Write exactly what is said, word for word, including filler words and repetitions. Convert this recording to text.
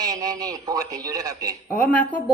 ในนี่ปกติอยู่ด้วยครับนี่ อ๋อมาครบ